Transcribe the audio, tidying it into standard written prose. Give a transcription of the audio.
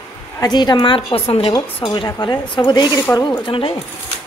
ଆଜି ଇଟା ମାର୍ ପସନ୍ଦରେ ବୋ ସବୁ ଇଟା କରେ, ସବୁ ଦେଇକିରି କରବୁ ବଚନଟା।